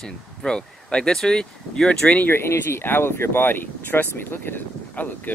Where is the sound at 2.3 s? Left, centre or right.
Left.